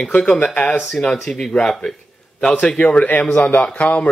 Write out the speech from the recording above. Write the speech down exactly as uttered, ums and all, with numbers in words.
And click on the As Seen on T V graphic. That'll take you over to Amazon dot com where